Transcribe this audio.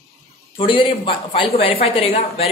थोड़ी देर फाइल को वेरीफाई करेगा।